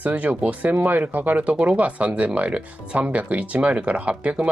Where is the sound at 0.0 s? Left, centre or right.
Right.